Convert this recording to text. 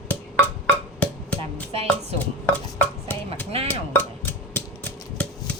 ตำใส่ส้ม ใส่หมักนาว